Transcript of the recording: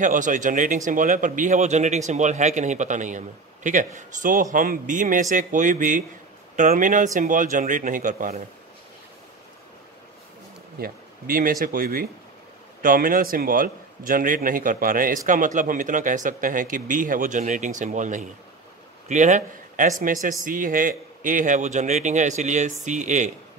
है, और sorry generating symbol है, पर बी है वो जनरेटिंग सिंबल है कि नहीं पता नहीं है हमें, ठीक है। सो हम बी में से कोई भी terminal symbol generate नहीं कर पा रहे हैं, या बी में से कोई भी terminal symbol generate नहीं कर पा रहे हैं। इसका मतलब हम इतना कह सकते हैं कि बी है वो जनरेटिंग सिंबल नहीं है। क्लियर है। एस में से सी है, ए है वो जनरेटिंग है, इसीलिए सी ए।